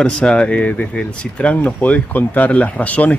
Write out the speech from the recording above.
Desde el Citran, ¿nos podés contar las razones?